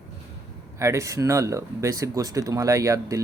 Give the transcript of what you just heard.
Additional basic गोष्टी तुम्हाला यात दिल्या.